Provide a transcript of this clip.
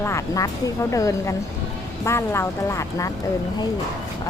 ลาดนัดที่เขาเดินกัน บ้านเราตลาดนัดเดินให้